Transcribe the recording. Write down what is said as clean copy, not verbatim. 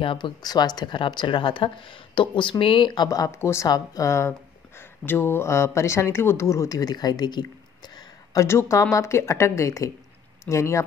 आप स्वास्थ्य खराब चल रहा था तो उसमें अब आपको जो परेशानी थी वो दूर होती हुई दिखाई देगी। और जो काम आपके अटक गए थे, यानी आप